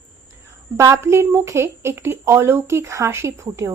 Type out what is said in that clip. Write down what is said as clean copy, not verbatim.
বাবলির মুখে একটি অলৌকিক হাসি ফুটে।